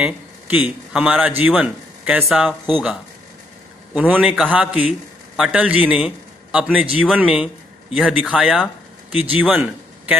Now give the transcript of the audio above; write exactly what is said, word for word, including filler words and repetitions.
कि हमारा जीवन कैसा होगा। उन्होंने कहा कि अटल जी ने अपने जीवन में यह दिखाया कि जीवन।